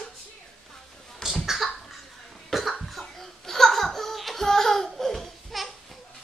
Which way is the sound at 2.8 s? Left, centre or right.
Centre.